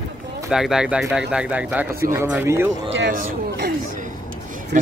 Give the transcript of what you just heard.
Dag, dag, dag, dag, dag, dag, dag. Wat vind je van mijn wiel? Kei schoon.